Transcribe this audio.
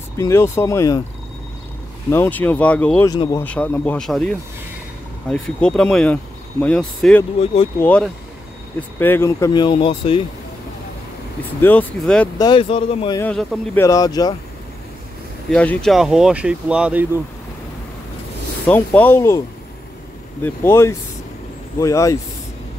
Pneu só amanhã. Não tinha vaga hoje na borracharia. Aí ficou para amanhã. Amanhã cedo, 8 horas, eles pegam no caminhão nosso aí. E se Deus quiser, 10 horas da manhã já estamos liberados já. E a gente arrocha aí pro lado aí do São Paulo. Depois Goiás.